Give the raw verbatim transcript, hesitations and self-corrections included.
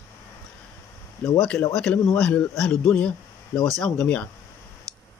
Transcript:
لو أكل لو أكل منه أهل أهل الدنيا لوسعهم جميعا.